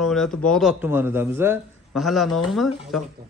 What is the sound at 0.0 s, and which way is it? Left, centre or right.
A man's voice, centre.